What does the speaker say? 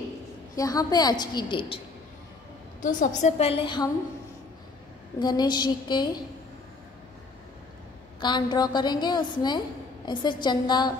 यहाँ पे आज की डेट। तो सबसे पहले हम गणेश जी के कान ड्रॉ करेंगे, उसमें ऐसे चंदा।